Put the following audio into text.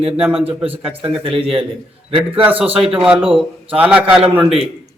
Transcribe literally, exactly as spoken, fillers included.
నిర్ణయం అని చెప్పేసి ఖచ్చితంగా తెలియజేయాలి. Red cross society వాళ్ళు చాలా కాలం నుండి.